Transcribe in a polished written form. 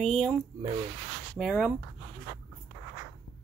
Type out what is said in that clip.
Merum. Merum.